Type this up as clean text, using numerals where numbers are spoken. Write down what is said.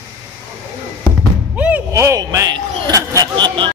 Woo! Oh, man.